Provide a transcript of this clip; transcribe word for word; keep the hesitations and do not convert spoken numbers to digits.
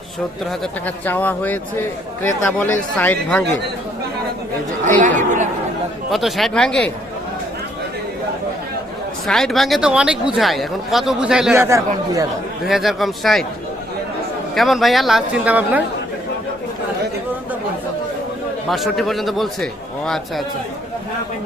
সত্তর হাজার টাকা চাওয়া হয়েছে, ক্রেতা বলে ষাট ভাঙে। এই যে এইটা কত? ষাট ভাঙে? ষাট ভাঙে তো অনেক বুঝায়, এখন কত বুঝাইলে? দুই হাজার কম, দুই হাজার। দুই হাজার কম ষাট। কেমন ভাইয়া লাস্ট চিন্তা ভাবনা? বাষট্টি পর্যন্ত বলছে। ও আচ্ছা আচ্ছা।